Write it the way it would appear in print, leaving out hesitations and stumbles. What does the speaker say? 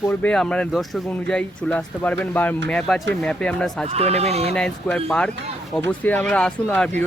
পড়বে, আপনারা দর্শক অনুযায়ী চলে আসতে পারবেন, বা ম্যাপ আছে, ম্যাপে আপনারা সার্চ করে নেবেন A9 square park. অবশ্যই আমরা আসুন আর ভিডিও।